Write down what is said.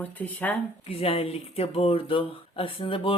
Muhteşem güzellikte bordo. Aslında bordo.